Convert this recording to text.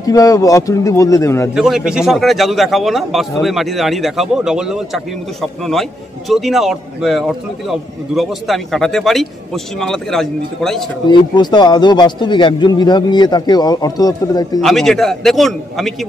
কিভাবে অর্থনীতি বদলে দেবেন রাজ্যে? দেখুন, এই পিসি সরকারের জাদু দেখাবো না, বাস্তবে মাটিতে দাঁড়িয়ে দেখাবো। ডবল ডবল চাকরির মতো স্বপ্ন নয়। যদি না অর্থনৈতিক দুরবস্থা আমি কাটাতে পারি, পশ্চিমবাংলা থেকে রাজনীতি করাই ছেড়ে দেবো। এই প্রস্তাব আদৌ বাস্তবিক? একজন বিধায়ক নিয়ে তাকে অর্থ দপ্তরের দায়িত্ব আমি যেটা দেখুন, আমি কি